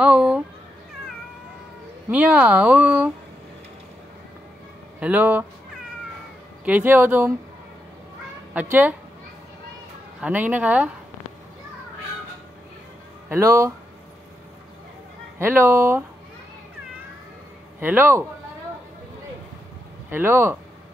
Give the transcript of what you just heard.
Meow. Hello, कैसे हो तुम? अच्छे? खाना ही ना खाया? Hello hello hello hello.